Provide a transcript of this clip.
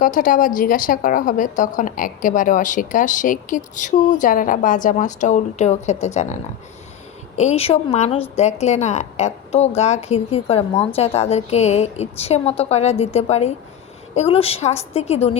কথাটা আবার জিজ্ঞাসা করা হবে, তখন একেবারে অস্বীকার, সে কিচ্ছু জানে না, ভাজা মাছটা উল্টেও খেতে জানে না। এইসব মানুষ দেখলে না এত গা খিরখির করে, মন চায় তাদেরকে ইচ্ছে মতো করে দিতে পারি। এগুলো শাস্তি কি দুনিয়া?